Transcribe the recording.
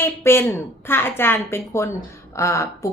เป็นพระอาจารย์เป็นคน ปลุก